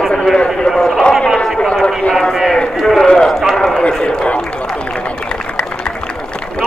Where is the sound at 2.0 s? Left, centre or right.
Centre.